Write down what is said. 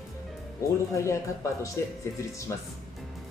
オールドファイヤーカッパーとして設立します。